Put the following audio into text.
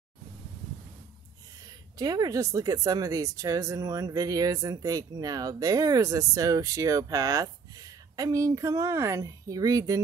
Do you ever just look at some of these Chosen One videos and think, now there's a sociopath? I mean, come on. You read the